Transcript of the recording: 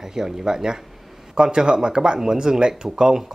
Hãy hiểu như vậy nhé. Còn trường hợp mà các bạn muốn dừng lệnh thủ công.